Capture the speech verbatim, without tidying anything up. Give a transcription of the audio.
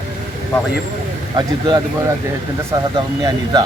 പറയും. അജിത്, അതുപോലെ അദ്ദേഹത്തിന്റെ സഹധർമ്മിണി അനിത.